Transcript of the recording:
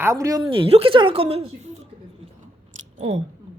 아무렴니 이렇게 잘할 거면. 기분 좋게 배부르다. 어.